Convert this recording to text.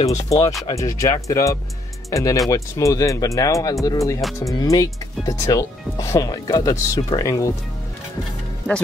It was flush, I just jacked it up and then it went smooth in. But now I literally have to make the tilt. Oh my God, that's super angled. That's